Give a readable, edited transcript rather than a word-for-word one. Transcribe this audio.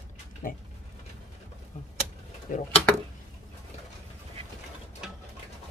네. 요렇게.